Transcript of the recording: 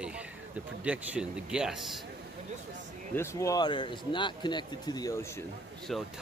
The prediction, the guess. This water is not connected to the ocean, so.